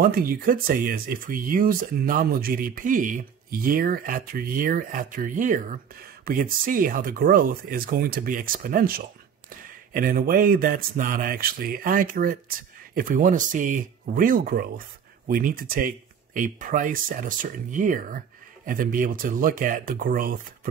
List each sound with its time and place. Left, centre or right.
0.0 s speech: right